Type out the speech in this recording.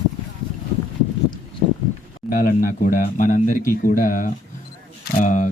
ఉండాలన్నా కూడా మనందరికీ కూడా.